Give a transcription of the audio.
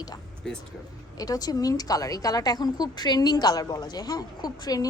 এটা paste colour. এটা হচ্ছে মিন্ট কালার। এই কালারটা এখন খুব ট্রেন্ডিং কালার বলা যায়, হ্যাঁ, খুব ট্রেন্ডিং।